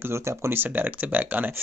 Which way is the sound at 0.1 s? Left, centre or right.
Right.